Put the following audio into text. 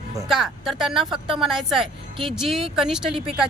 का तर त्यांना फक्त म्हणायचं आहे की जी कनिष्ठ लिपिका.